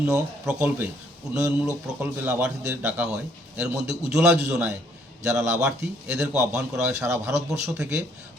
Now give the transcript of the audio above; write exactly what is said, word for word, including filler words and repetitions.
প্রকল্পে, উন্নয়নমূলক প্রকল্পে লাভার্থীদের ডাকা হয়। এর মধ্যে উজ্জ্বলা যোজনায় যারা লাভার্থী, এদেরকেও আহ্বান করা হয়। সারা ভারতবর্ষ থেকে।